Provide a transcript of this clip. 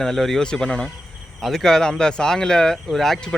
நல்ல ஒரு யோசிச்சு பண்ணணும். அதுக்காக தான் அந்த சாங்கில் ஒரு ஆக்ட்.